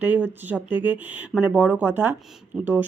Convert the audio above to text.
হচ্ছে সবথেকে মানে বড় কথা। তো।